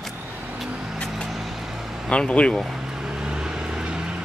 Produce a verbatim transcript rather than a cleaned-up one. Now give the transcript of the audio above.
Unbelievable.